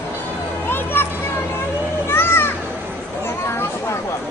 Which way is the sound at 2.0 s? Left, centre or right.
Left.